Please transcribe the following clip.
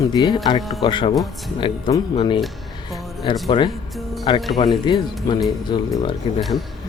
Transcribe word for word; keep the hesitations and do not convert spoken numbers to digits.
দিয়ে আরেকটু কষাবো একদম, মানে এরপরে আরেকটু পানি দিয়ে মানে জল দেবো আর কি। দেখেন।